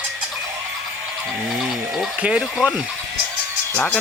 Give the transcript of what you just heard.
นี่โอเคทุกคน ลากัน